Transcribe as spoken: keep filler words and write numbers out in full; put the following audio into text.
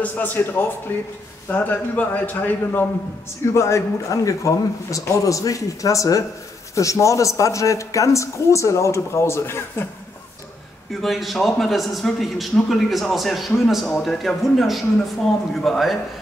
Alles, was hier draufklebt, da hat er überall teilgenommen, ist überall gut angekommen. Das Auto ist richtig klasse. Für schmales Budget ganz große, laute Brause. Übrigens, schaut mal, das ist wirklich ein schnuckeliges, auch sehr schönes Auto. Er hat ja wunderschöne Formen überall.